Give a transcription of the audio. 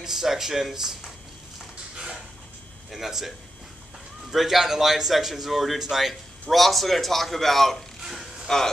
Sections, and that's it. Break out into line sections is what we're doing tonight. We're also going to talk about